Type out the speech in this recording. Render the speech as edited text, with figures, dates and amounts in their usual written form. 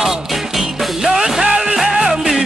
You know it's how to love me.